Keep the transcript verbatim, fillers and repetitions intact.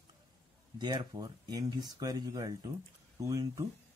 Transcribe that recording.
Therefore m v square is equal to two into.